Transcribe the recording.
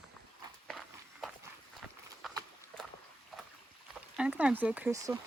Ay, ne kadar güzel akıyor su.